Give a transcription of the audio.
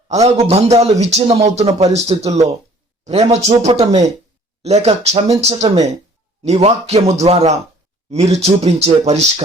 అలాగూ బంధాలు విచ్ఛిన్నమవుతున్న పరిస్థితుల్లో ప్రేమ చూపటమే లేక క్షమించటమే నీ వాక్యము ద్వారా మీరు చూపించే పరిష్కారం.